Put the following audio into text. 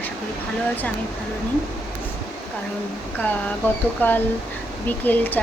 আশা করি ভালো আছে। আমি ভালো নেই, কারণ গতকাল বিকেল।